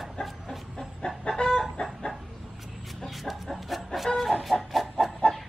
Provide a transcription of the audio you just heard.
(no speech)